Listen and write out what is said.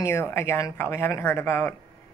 You, again, probably haven't heard about.